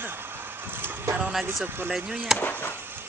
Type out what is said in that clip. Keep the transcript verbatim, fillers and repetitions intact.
ᱟᱨ ᱚᱱᱟᱜᱮ ᱥᱚᱵ ᱠᱚᱞᱮ ᱧᱩᱭᱟ᱾